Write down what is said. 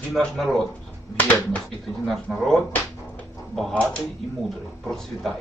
Тоді наш народ в єдності, і тоді наш народ багатий і мудрий, процвітає.